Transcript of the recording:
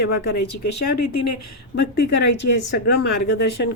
सेवा करायची, कशा रीतीने भक्ती करायची, हे सगळं मार्गदर्शन.